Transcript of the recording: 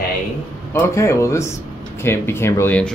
Okay, well this became really interesting.